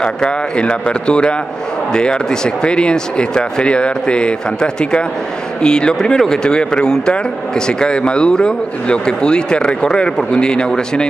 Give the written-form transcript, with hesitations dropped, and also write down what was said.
Acá en la apertura de Artist Experience, esta feria de arte fantástica. Y lo primero que te voy a preguntar, que se cae maduro, lo que pudiste recorrer, porque un día de inauguración hay